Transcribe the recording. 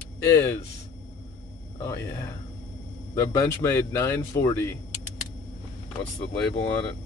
Is, oh yeah, the Benchmade 940. What's the label on it?